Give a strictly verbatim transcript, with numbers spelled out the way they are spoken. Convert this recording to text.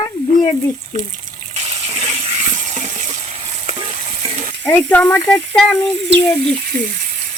দিয়ে দিচ্ছি। এই টমেটোটা আমি দিয়ে দিচ্ছি।